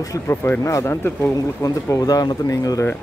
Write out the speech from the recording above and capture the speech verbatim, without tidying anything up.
Social ப்ரொஃபைல்னால் அதான் இப்போ உங்களுக்கு வந்து இப்போ உதாரணத்துக்கு நீங்கள் ஒரு.